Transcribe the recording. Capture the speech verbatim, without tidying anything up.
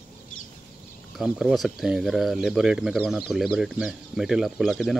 काम करवा सकते हैं। अगर लेबर रेट में करवाना तो लेबर रेट में मटेरियल आपको ला के देना।